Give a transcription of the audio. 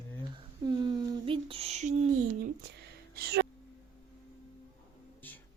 Bir düşüneyim.